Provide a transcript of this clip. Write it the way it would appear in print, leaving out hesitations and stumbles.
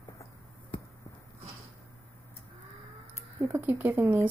People keep giving these.